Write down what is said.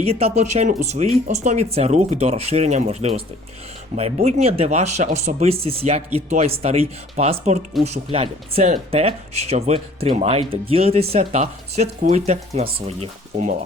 Digital блокчейн у своїй основі — це рух до розширення можливостей. Майбутнє, де ваша особистість, як і той старий паспорт у шухляді. Це те, що ви тримаєте, ділитеся та святкуєте на своїх умовах.